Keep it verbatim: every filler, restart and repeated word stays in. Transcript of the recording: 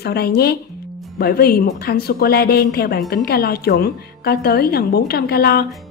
Sau đây nhé. Bởi vì một thanh sô-cô-la đen theo bảng tính calo chuẩn có tới gần bốn trăm calo.